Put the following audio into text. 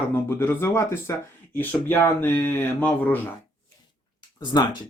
Буде розвиватися і щоб я не мав врожай. Значить,